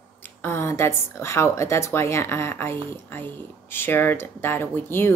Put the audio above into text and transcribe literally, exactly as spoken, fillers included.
Uh, that's how. That's why I, I, I shared that with you.